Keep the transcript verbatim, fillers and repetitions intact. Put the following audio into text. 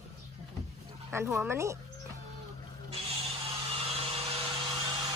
หันหัวมานี่